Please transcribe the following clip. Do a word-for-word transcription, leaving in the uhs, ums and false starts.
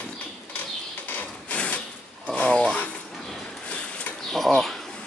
Oh. Oh.